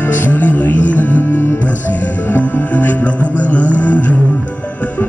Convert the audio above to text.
Sur les ruines de mon passé, je pleure comme un linge.